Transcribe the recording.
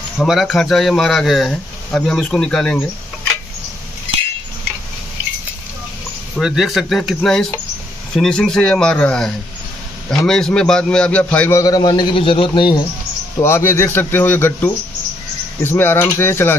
हमारा खांचा ये मारा गया है, अभी हम इसको निकालेंगे। तो ये देख सकते हैं कितना इस फिनिशिंग से ये मार रहा है। हमें इसमें बाद में अभी आप फाइल वगैरह मारने की भी ज़रूरत नहीं है। तो आप ये देख सकते हो ये गट्टू इसमें आराम से ये चला।